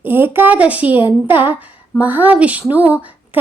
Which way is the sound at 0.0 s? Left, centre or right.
Right.